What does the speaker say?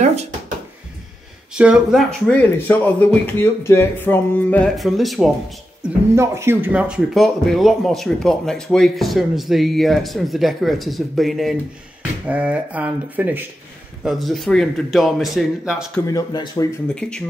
Out. So that's really sort of the weekly update from this one. Not a huge amount to report. There'll be a lot more to report next week as soon as the decorators have been in and finished. There's a 300 door missing. That's coming up next week from the kitchen.